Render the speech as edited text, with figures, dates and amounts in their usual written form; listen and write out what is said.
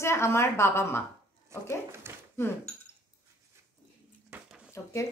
আমার বাবা মা। ওকে, ওকে।